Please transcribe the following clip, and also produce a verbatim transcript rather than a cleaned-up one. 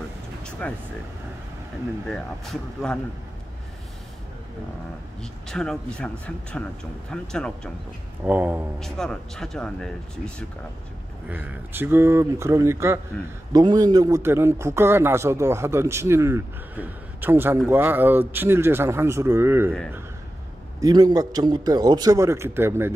좀 추가했어요. 했는데 앞으로도 한 어, 이천억 이상 삼천억 정도, 삼천억 정도 어. 추가로 찾아낼 수 있을 거라고 지금 보고 있어요. 예, 지금 그러니까 음. 노무현 정부 때는 국가가 나서도 하던 친일 그, 청산과 어, 친일 재산 환수를 예. 이명박 정부 때 없애버렸기 때문에.